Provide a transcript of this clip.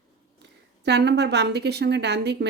4 নম্বর বাম দিকের সঙ্গে ডান দিক।